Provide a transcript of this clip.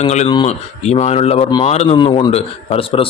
നിന്ന് ഈമാനുള്ളവർ മാറി നിന്നുകൊണ്ട് പരസ്പര.